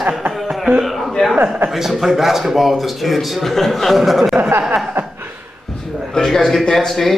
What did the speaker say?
I'm down. I used to play basketball with those kids. Did you guys get that, Steve?